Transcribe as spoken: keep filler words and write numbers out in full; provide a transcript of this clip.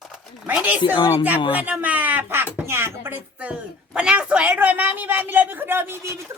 ไม่ได้ซื้อนะจ๊ะเพื่อนเอามาผักหยาก็ไม่ได้ซื้อพนางสวยรวยมากมีบ้านมีรถมีคอนโดมีวีมีทุก